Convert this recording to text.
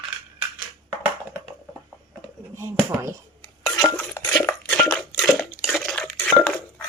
กุ้งแห้งฝอย